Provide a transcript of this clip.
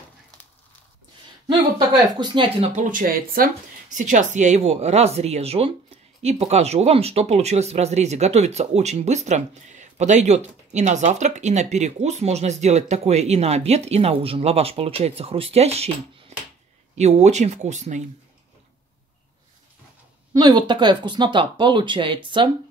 Ну и вот такая вкуснятина получается. Сейчас я его разрежу и покажу вам, что получилось в разрезе. Готовится очень быстро. Подойдет и на завтрак, и на перекус. Можно сделать такое и на обед, и на ужин. Лаваш получается хрустящий и очень вкусный. Ну и вот такая вкуснота получается.